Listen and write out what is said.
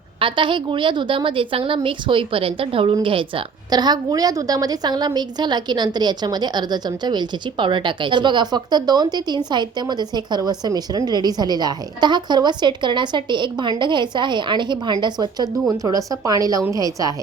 आता हे गूळ या दुधामध्ये चांगला मिक्स होईपर्यंत ढवळून घ्यायचा. तर हा गूळ या दुधामध्ये चांगला मिक्स झाला की नंतर याच्यामध्ये अर्धा चमचा वेलचीची पावडर टाकायची. तर बघा, फक्त 2 ते 3 साहित्यामध्येच हे खरवसचं मिश्रण रेडी झालेलं आहे. आता हा खरवस सेट करण्यासाठी एक भांडं घ्यायचं आहे आणि हे भांडं स्वच्छ धुवून थोडंसं पाणी लावून घ्यायचं आहे.